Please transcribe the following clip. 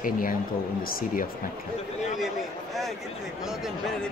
Oriental in the city of Mecca.